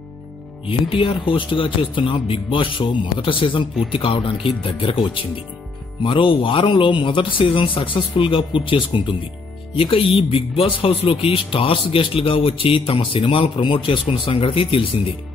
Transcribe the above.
ఎన్టీఆర్ హోస్ట్గా చేస్తున్న big boss show మొదటి season పూర్తి కావడానికి దగ్గరకు వచ్చింది. మరో వారంలో మొదటి సీజన్ సక్సెస్ఫుల్ గా పూర్తి చేసుకుంటుంది. ఇక ఈ big boss house లోకి స్టార్స్ గెస్టులుగా వచ్చి తమ సినిమాలు ప్రమోట్ చేసుకున్న సంగతి తెలిసిందే.